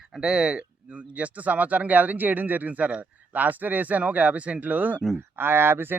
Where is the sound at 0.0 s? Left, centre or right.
Centre.